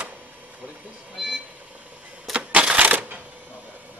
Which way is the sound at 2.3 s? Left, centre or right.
Right.